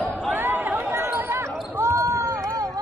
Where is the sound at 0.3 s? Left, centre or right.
Right.